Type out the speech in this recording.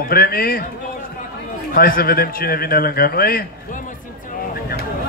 Premii. Hai să vedem cine vine lângă noi.